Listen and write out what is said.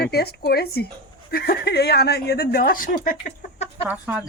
Test করেছি এই আনা ইয়েদের দেওয়ার সময়। সবসময়।